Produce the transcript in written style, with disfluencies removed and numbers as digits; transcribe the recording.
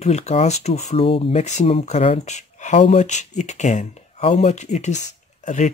It will cause to flow maximum current, how much it can, how much it is rated.